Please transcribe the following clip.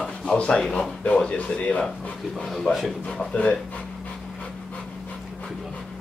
Outside, you know, that was yesterday lah. Okay, but I will check. After that, Quick one.